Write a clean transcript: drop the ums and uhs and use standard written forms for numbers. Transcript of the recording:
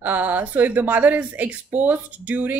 So if the mother is exposed during